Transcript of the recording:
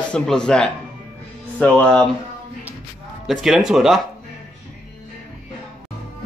Simple as that. So let's get into it, huh?